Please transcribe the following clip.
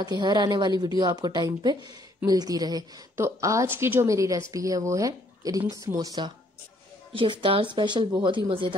ताकि हर आने वाली वीडियो आपको टाइम पे मिलती रहे। तो आज की जो मेरी रेसिपी है वो है रिंग समोसा। ये इफ्तार स्पेशल बहुत ही मज़ेदार।